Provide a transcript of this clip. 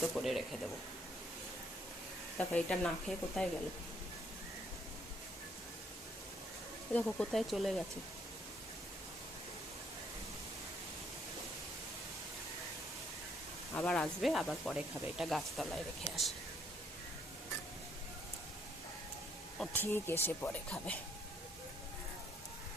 করে রেখে দেবো। দেখো এটা না খেয়ে কোথায় গেল, দেখো কোথায় চলে গেছে। আবার আসবে, আবার পরে খাবে। এটা গাছতলায় রেখে আসে, ও ঠিক এসে পরে খাবে।